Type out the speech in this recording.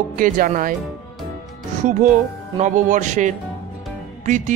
কে জানায় শুভ নববর্ষের প্রীতি।